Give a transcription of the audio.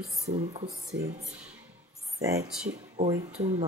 5, 6, 7, 8, 9.